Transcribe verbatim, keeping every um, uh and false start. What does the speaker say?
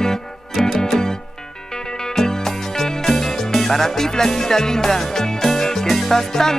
Para ti, flaquita linda, que estás tan